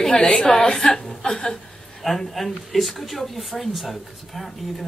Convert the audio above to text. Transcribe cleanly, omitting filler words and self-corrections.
Fingers crossed. And it's a good job you're friends though, because apparently you're going